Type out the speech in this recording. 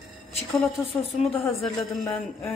Çikolata sosumu da hazırladım ben.